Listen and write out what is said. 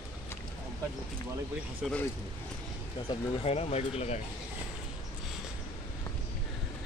हमका झूठी वाले बड़ी हंसोरा नहीं थी क्या सब लोग है ना माइक लगाए।